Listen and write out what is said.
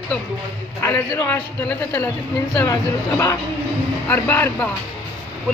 على 010 33 2707 44.